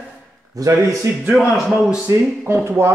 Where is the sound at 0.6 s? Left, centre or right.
Right.